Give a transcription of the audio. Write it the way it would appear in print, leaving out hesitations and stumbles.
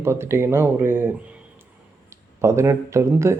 பார்த்துட்டிங்கன்னா ஒரு 18லேருந்து.